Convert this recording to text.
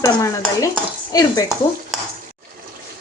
ಪ್ರಮಾಣದಲ್ಲಿ ಇರಬೇಕು.